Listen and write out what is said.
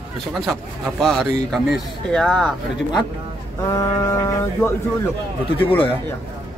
Besok kan apa hari Kamis? Iya. Hari Jumat? 270. 270 ya? Iya.